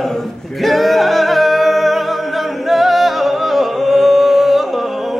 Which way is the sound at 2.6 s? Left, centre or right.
Centre.